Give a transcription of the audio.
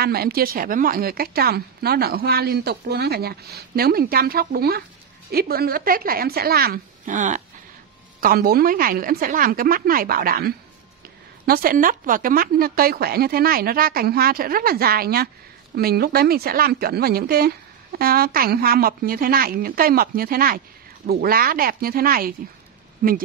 Mà em chia sẻ với mọi người cách trồng, nó nở hoa liên tục luôn đó cả nhà. Nếu mình chăm sóc đúng á, ít bữa nữa Tết là em sẽ làm, còn 40 ngày nữa em sẽ làm cái mắt này, bảo đảm nó sẽ nứt và cái mắt cây khỏe như thế này, nó ra cành hoa sẽ rất là dài nha. Mình lúc đấy mình sẽ làm chuẩn vào những cái cành hoa mập như thế này, những cây mập như thế này, đủ lá đẹp như thế này. Mình chỉ